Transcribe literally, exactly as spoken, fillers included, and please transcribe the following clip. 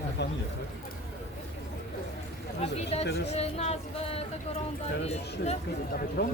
A widać y, nazwę tego ronda i Nawet.